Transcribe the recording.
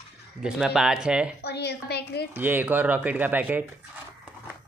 जिसमें 5 है। और ये पैकेट, ये एक और रॉकेट का पैकेट।